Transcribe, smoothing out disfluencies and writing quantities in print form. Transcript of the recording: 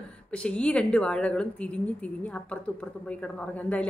പക്ഷേ ഈ രണ്ട് വാഴകളും തിരിഞ്ഞ് തിരിഞ്ഞ് അപ്പുറത്തും ഇപ്പുറത്തും പോയി കിടന്നുറങ്ങും. എന്തായാലും.